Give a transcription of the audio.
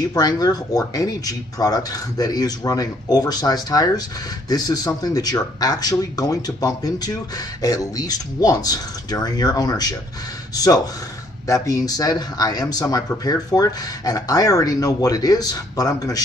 Jeep Wrangler or any Jeep product that is running oversized tires, this is something that you're actually going to bump into at least once during your ownership. So that being said, I am semi-prepared for it, and I already know what it is, but I'm going to